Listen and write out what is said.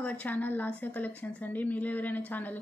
Our channel Lasya collections అండి. మీరు ఎవరైనా ఛానల్